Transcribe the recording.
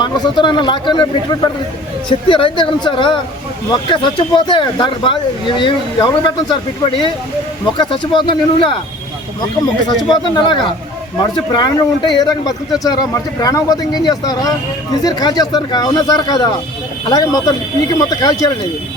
మంగళసూత్రాన్ని లాక్కొని పెట్టుబడి పెడతారు. శక్తి రైతు దగ్గర ఉంది సార్. మొక్క చచ్చిపోతే దానికి బాగా ఎవరు పెట్టండి సార్ పెట్టుబడి? మొక్క చచ్చిపోతుంది, నేనులా మొక్క చచ్చిపోతుంది. అలాగా మనిషి ప్రాణం ఉంటే ఏ రకంగా బతికించారు సార్? మనిషి ప్రాణం పోతే ఇంకేం చేస్తారా? తీసి కాల్ చేస్తారు, అవునా సార్ కాదా? అలాగే మొత్తం పీకి మొత్తం కాల్ చేయాలండి.